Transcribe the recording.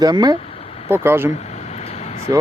Ми покажемо. Всього.